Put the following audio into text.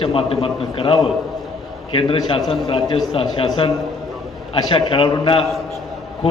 माध्यमातून करावं. केंद्र शासन, राज्य शासन अशा खेळाडूंना. खूप.